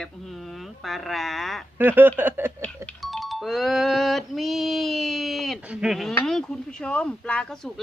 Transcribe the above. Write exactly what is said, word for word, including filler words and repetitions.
อื้อหือปลาร้า เปิดมีดอื้อหือคุณผู้ชม ปลาก็สุก